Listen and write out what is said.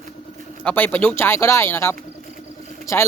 เอาไปประยุกต์ใช้ก็ได้นะครับ ใช้